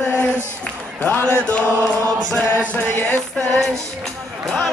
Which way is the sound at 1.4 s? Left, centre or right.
Left.